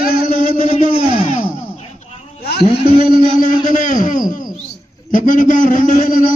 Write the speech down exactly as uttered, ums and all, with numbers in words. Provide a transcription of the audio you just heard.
నాలుగు వందలు బా. రెండు వేల నాలుగు వందలు చెప్పండి బా. రెండు వేల.